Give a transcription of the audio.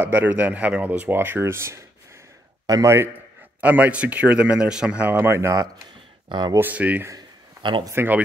Better than having all those washers. I might secure them in there somehow. I might not. We'll see. I don't think I'll be